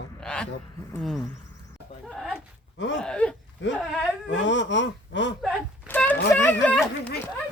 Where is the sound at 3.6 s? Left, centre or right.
Left.